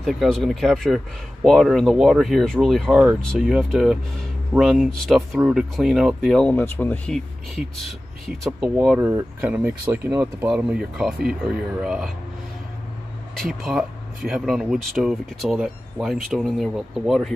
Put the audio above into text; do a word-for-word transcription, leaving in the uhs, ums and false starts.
Think I was gonna capture water, and the water here is really hard, so you have to run stuff through to clean out the elements. When the heat heats heats up the water, it kinda makes, like, you know, at the bottom of your coffee or your uh, teapot, if you have it on a wood stove, it gets all that limestone in there. Well, the water here